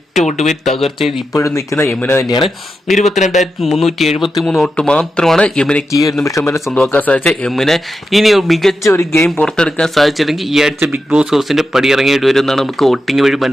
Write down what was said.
ഏറ്റവും ഒടുവിൽ തകർച്ചയിൽ ഇപ്പോഴും നിൽക്കുന്ന യമുന തന്നെയാണ്. 22,373 വോട്ട് മാത്രമാണ് യമുനയ്ക്ക് ഈ ഒരു നിമിഷം വരെ സ്വന്തമാക്കാൻ സാധിച്ച. യമുന ഇനി മികച്ച ഒരു ഗെയിം പുറത്തെടുക്കാൻ സാധിച്ചിട്ടുണ്ടെങ്കിൽ ഈ ആഴ്ച ബിഗ് ബോസ് ഹൗസിന്റെ പടിയിറങ്ങേണ്ടി വരുമെന്നാണ് നമുക്ക് വോട്ടിംഗ് വഴി.